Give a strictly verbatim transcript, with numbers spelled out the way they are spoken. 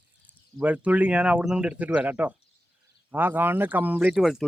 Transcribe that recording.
വെളുത്തുള്ളി ഞാൻ അവിടെ നിന്ന് എടുത്തിട്ട് വരാം കേട്ടോ. ആ കാണുന്ന കംപ്ലീറ്റ് വെളുത്തുള്ളി.